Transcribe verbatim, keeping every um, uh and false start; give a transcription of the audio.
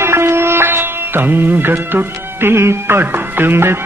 தங்க தொட்டில் பட்டு.